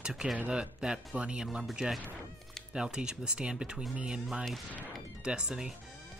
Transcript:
Took care of that bunny and lumberjack. That'll teach him to stand between me and my destiny.